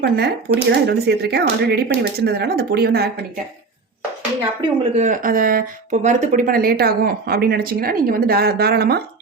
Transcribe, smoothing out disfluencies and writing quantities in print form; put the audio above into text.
பண்ண பொடியை தான் இதில் வந்து சேர்த்துருக்கேன். ஆல்ரெடி ரெடி பண்ணி வச்சிருந்ததுனால அந்த பொடியை வந்து ஆட் பண்ணிட்டேன். நீங்கள் அப்படி உங்களுக்கு அதை இப்போ வறுத்து பொடி பண்ண லேட் ஆகும் அப்படின்னு நினச்சிங்கன்னா நீங்கள் வந்து தாராளமாக.